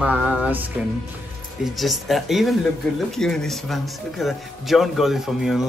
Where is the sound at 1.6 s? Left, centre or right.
Centre.